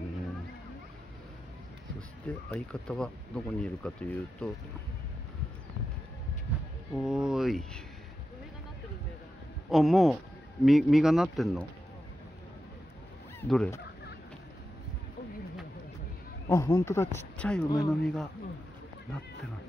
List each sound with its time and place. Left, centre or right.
2.5 s speech: centre
7.0 s speech: centre
9.7 s speech: centre
13.4 s speech: centre
16.4 s speech: centre
17.6 s speech: centre
18.0 s speech: centre